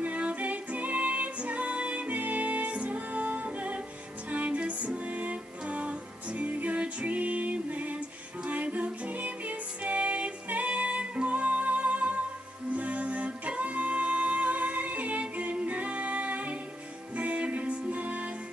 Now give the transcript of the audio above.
Now the daytime is over, time to slip off to your dreamland. I will keep you safe and warm. Lullaby and good night. There is nothing.